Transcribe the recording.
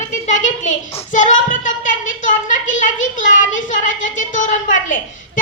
प्रतिज्ञा घेतली. सर्वप्रथम त्यांनी तोरणा किल्ला जिंकला आणि स्वराज्याचे तोरण बांधले.